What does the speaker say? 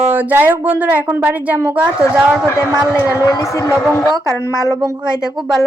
যাই হোক বন্ধুরা, এখন বাড়ির যামুগা। তো যাওয়ার পথে মার লেগা লয়ে লিছি লবঙ্গ, কারণ মা লবঙ্গ খাইতে খুব ভালো।